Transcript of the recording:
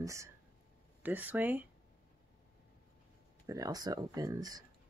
This way, but it also opens.